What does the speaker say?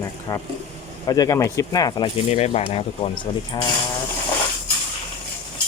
นะครับ เราเจอกันใหม่คลิปหน้าสำหรับคลิปนี้บ๊ายบายนะครับทุกคน สวัสดีครับ